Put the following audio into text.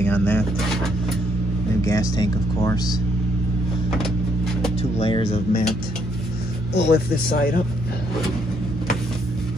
On that. New gas tank, of course. Two layers of mat. We'll lift this side up.